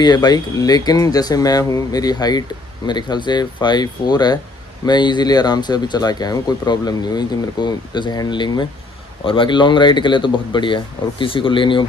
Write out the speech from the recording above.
है बाइक, लेकिन जैसे मैं हूँ, मेरी हाइट मेरे ख्याल से 5'4" है, मैं इजीली आराम से अभी चला के आया हूँ, कोई प्रॉब्लम नहीं हुई थी मेरे को जैसे हैंडलिंग में। और बाकी लॉन्ग राइड के लिए तो बहुत बढ़िया है, और किसी को लेनी हो।